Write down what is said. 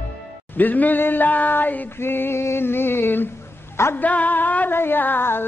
Bismillah fii niin ak daara yàlla.